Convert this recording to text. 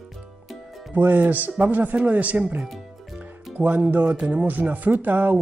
Pues vamos a hacerlo de siempre. Cuando tenemos una fruta,